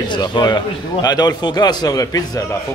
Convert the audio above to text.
بيتزا خويا، هذا هو الفوقاس ولا البيتزا؟ هذا.